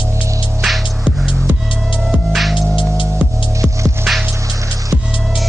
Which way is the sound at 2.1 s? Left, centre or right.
Centre.